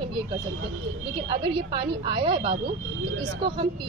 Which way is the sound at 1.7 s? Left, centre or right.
Centre.